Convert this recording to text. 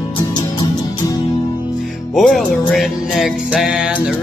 Well, the rednecks and the